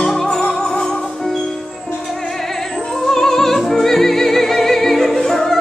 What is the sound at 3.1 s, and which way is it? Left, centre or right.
Music, centre.